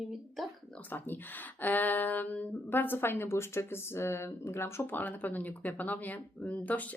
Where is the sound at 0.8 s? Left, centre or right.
Left.